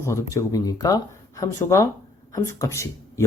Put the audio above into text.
거듭제곱이니까 함수값이.